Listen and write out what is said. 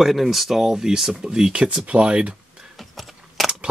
Go ahead and install the kit supplied.